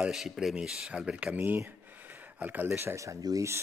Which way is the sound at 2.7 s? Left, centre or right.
Right.